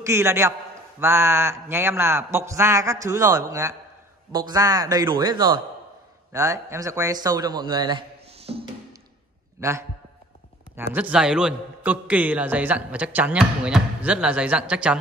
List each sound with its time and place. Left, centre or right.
0.0 s a man's voice: centre
9.6 s a man's voice: centre